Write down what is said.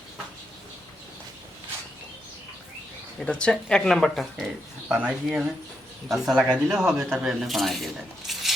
এটা হচ্ছে এক নাম্বারটা। এই পানাই দিয়ে আমি বাচ্চা লাগা দিলে হবে, তারপরে এমনি পানাই দিয়ে দেয়।